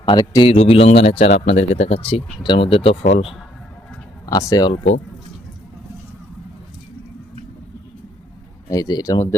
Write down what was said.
আরেকটি রুবি লঙ্গানের চারা আপনাদেরকে দেখাচ্ছি। এটার মধ্যে তো ফল আছে অল্প, এই যে এটার মধ্যে।